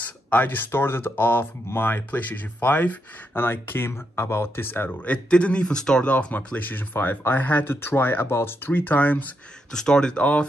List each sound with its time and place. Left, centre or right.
0.0 s a sound: left
0.7 s speech: left
5.0 s a man's voice: centre
6.1 s speech: left
9.7 s a man's voice: centre